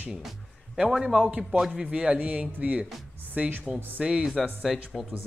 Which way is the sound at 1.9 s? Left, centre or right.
Right.